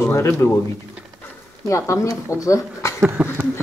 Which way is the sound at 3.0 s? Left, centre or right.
Right.